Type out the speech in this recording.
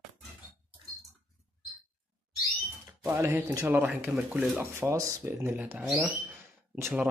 وعلى هيك إن شاء الله راح نكمل كل الأقفاص بإذن الله تعالى. إن شاء الله.